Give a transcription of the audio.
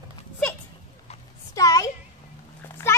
Sit. Stay. Stay.